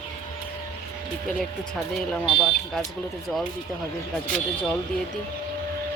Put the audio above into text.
বিকেলে একটু ছাদে এলাম আবার, গাছগুলোতে জল দিতে হবে, গাছগুলোতে জল দিয়ে দিই।